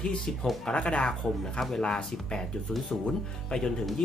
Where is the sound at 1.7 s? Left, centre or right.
Left.